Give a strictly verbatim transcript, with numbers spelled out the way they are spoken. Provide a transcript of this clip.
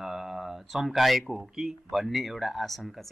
चम्काएको हो कि भन्ने एउटा आशंका।